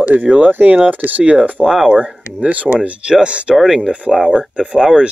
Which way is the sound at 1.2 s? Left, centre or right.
Right.